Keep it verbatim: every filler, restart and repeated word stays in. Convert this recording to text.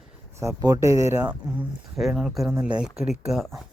Support ചെയ്ത് തരാം. കഴിയുന്ന ആൾക്കാരൊന്ന് ലൈക്ക് അടിക്കുക.